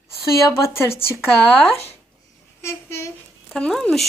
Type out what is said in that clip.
Suya batır çıkar. Tamam mı?